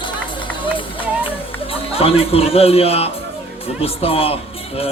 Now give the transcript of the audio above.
Pani Kornelia dostała.